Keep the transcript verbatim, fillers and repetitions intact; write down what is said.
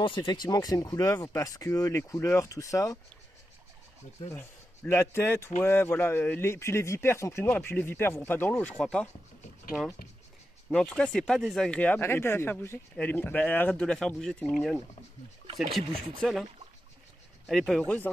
Pense effectivement que c'est une couleuvre parce que les couleurs, tout ça. La tête. La tête, ouais, voilà. Les, puis les vipères sont plus noires et puis les vipères vont pas dans l'eau, je crois pas. Hein. Mais en tout cas, c'est pas désagréable. Et puis, Arrête de la faire bouger. Elle est... Bah, arrête de la faire bouger, t'es mignonne. Celle qui bouge toute seule, hein. Elle est pas heureuse, hein.